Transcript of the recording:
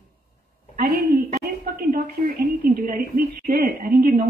I didn't fucking doctor anything, dude. I didn't leak shit. I didn't give no.